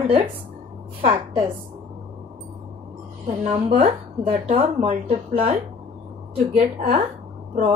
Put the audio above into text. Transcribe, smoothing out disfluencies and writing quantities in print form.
Its factors. The number that are multiplied to get a product.